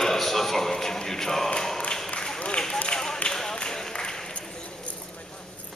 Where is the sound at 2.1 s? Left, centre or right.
Left.